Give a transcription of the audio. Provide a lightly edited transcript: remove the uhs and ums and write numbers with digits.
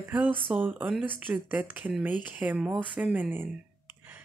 Pills sold on the street that can make hair more feminine.